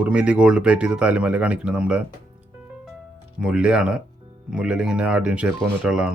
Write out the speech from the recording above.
100 milli gold plate ചെയ്ത് താലിമാല കാണിക്കുന്നത് നമ്മുടെ മുല്ലയാണ്. മുല്ലയിൽ ഇങ്ങനെ ആർഡിൻ ഷേപ്പ് വന്നിട്ടുള്ളതാണ്.